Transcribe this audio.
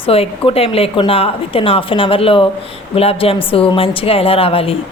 So ఎక్కువ time లేకుండా with in half an అవర్లో గులాబ్ జామ్స్ మంచిగా ఎలా రావాలి.